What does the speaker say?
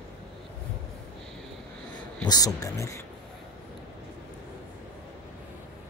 بصوا الجمال.